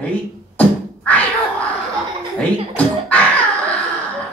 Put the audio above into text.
Hey. Hey.